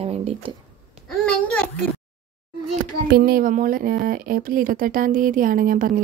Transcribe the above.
വേണ്ടിയിട്ട്. പിന്നെ ഇവമോൾ ഏപ്രിൽ 28-ാം തീയതിയാണ് ഞാൻ പറഞ്ഞില്ല.